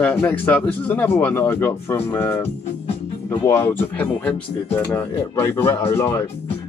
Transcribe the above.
Next up, this is another one that I got from the wilds of Hemel Hempstead, and yeah, Ray Barretto live.